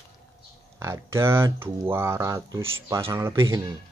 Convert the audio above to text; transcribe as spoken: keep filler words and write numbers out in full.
Ada dua ratus pasang lebih ini.